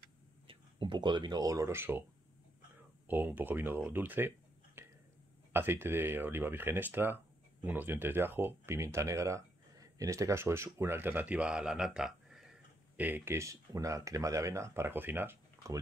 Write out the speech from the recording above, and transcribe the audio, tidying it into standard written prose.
Un poco de vino oloroso o un poco de vino dulce, aceite de oliva virgen extra, unos dientes de ajo, pimienta negra. En este caso es una alternativa a la nata, que es una crema de avena para cocinar. Como